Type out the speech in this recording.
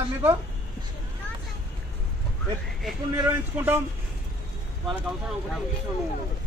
మీకు ఎప్పుడు నిర్వహించుకుంటాం? వాళ్ళకి అవసరం అనుకుంటే ఇంగ్లీష్లో.